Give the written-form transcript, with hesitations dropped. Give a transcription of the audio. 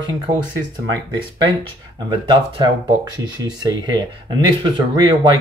Courses to make this bench and the dovetail boxes you see here. And this was a Reaway